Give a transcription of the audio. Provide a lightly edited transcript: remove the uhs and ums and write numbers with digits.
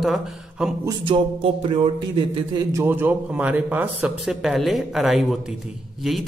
था, हम उस जॉब को प्रायोरिटी देते थे जो जॉब हमारे पास सबसे पहले अराइव होती थी। यही।